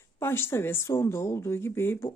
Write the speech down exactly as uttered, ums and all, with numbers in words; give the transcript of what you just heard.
Başta ve sonda olduğu gibi bu.